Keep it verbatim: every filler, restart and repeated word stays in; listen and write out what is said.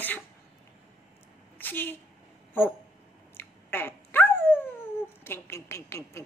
สี่ หก แปดเก้า เก่งเก่งเก่งเก่งเก่ง